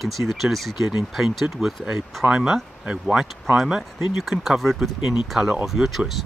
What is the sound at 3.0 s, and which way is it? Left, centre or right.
Speech, centre.